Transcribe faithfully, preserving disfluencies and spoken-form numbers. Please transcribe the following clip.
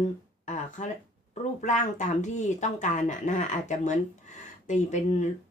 อ่าเขารูปร่างตามที่ต้องการอ่ะนะคะอาจจะเหมือน ตีเป็น